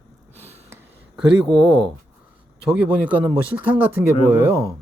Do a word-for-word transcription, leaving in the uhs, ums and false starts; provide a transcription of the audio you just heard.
그리고 저기 보니까는 뭐 실탄 같은 게 보여요.